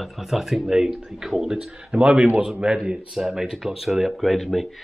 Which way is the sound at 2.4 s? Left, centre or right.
Centre.